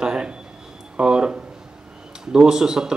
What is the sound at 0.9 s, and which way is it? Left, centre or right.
Speech, right.